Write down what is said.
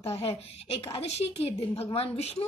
है। एकादशी के दिन भगवान विष्णु।